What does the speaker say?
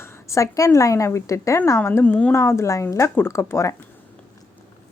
Second லைனை விட்டுட்டு நான் வந்து மூணாவது லைனில் கொடுக்க போகிறேன்.